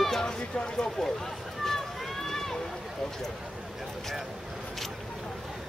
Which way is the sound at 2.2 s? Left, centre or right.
Centre.